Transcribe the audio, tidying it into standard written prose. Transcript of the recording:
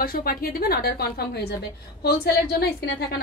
পাঠিয়ে দিবেন, order confirm হয়ে যাবে। হোলসেলের জন্য স্ক্রিনে থাকা।